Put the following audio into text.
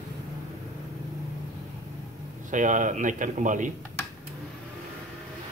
Saya naikkan kembali.